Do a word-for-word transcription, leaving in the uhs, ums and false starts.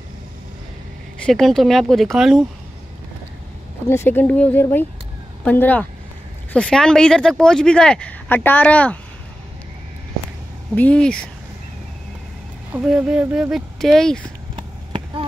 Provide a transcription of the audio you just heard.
Second तो मैं आपको दिखा लूँ, कितने सेकंड हुए उधर भाई? पंद्रह। सुफियान भाई इधर तक पहुंच भी गए। अठारह, बीस, अबे अबे अबे अबे तेईस।